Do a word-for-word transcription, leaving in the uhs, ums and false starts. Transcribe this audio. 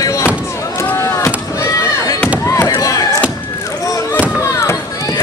Your lines. Your lines.